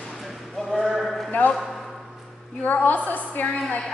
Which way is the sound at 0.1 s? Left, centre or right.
Centre.